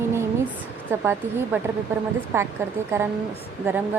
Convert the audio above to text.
मी नेहमीच चपाती ही butter पेपरमध्येच pack करते, कारण गरम.